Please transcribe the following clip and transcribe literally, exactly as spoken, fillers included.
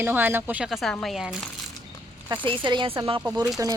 Kinuhanan ko siya kasama yan. Kasi isa rin yan sa mga paborito ni